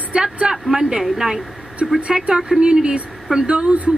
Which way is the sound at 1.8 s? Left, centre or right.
Right.